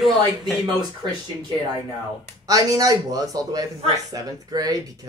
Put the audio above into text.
You are like the most Christian kid I know. I mean, I was all the way up until 7th grade because.